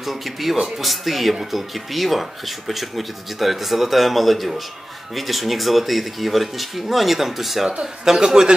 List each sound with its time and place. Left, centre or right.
0.0 s speech: centre
1.3 s speech: centre
1.9 s speech: centre
7.8 s speech: centre